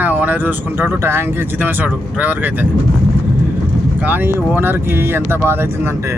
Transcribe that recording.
Owner చూసుకుంటాడు, టైంకి జీతం వేస్తాడు డ్రైవర్కి అయితే. కానీ ఓనర్కి ఎంత బాధ అవుతుందంటే.